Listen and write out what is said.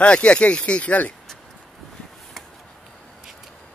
Aquí, aquí, aquí, dale.